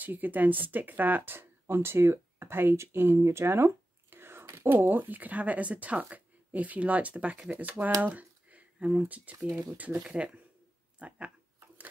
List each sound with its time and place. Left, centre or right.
0.0 s speech: right